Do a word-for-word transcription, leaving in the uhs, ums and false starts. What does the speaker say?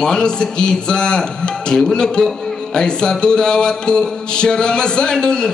माणुसकीचा ठेवू नको ऐसा दुरावा तू शरम सांडून.